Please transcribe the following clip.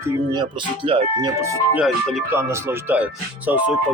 Меня просветляет, издалека наслаждает. Сам свой.